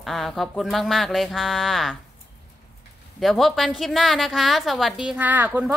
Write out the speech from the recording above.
ขอบคุณมากๆเลยค่ะ เดี๋ยวพบกันคลิปหน้านะคะ สวัสดีค่ะคุณพ่อ